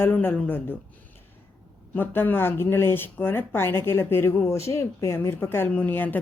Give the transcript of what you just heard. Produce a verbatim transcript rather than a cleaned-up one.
ఉండలు ఉండొద్దు. మొత్తం ఆ గిన్నెలో వేసుకొని పైనకెళ్ళి పెరుగు పోసి, మిరపకాయలు మునిగేంత.